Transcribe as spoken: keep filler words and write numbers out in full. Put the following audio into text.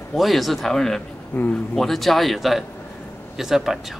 我也是台湾人民，嗯，我的家也在也在板桥。